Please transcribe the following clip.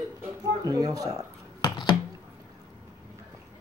On your side.